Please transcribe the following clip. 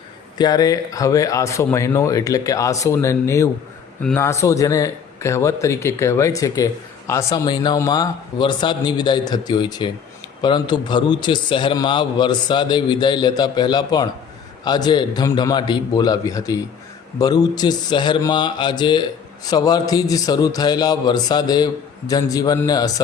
ત્યારે હવે આસો મહિનો એટલે કે આસો ને નેવ નાસો, જેને કહેવત તરીકે કહેવાય છે કે આસા મહિનામાં વરસાદની વિદાય થતી હોય છે, પરંતુ ભરૂચ શહેરમાં વરસાદે વિદાય લેતા પહેલાં પણ આજે ધમધમાટી બોલાવી હતી. ભરૂચ શહેરમાં આજે સવારથી જ શરૂ થયેલા વરસાદે જનજીવનને અસર.